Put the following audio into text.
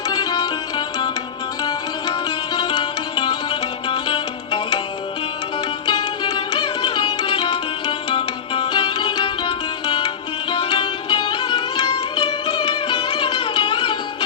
(no speech)